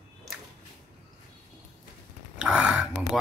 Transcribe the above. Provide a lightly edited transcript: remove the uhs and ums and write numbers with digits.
À, ngon quá.